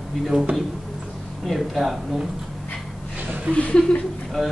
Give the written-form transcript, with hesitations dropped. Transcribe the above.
Videoclip. Nu e prea lung.